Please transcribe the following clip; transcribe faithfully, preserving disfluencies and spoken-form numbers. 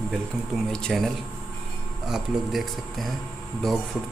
Welcome to my channel. आप लोग देख सकते हैं डॉग फूड।